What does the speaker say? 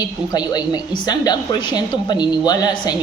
Kung kayo ay may 100% paniniwala sa inyong